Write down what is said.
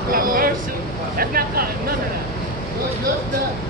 Commercial. That's not cutting none of that. You're done.